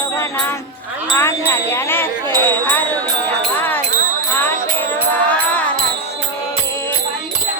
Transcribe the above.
நான் அண்ணல் எனக்கு அருளியவார் ஆர் பெறுவார் அச்சோவே.